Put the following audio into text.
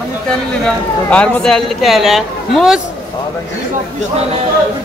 Armut 50 lira. Armut 50 TL. Muz?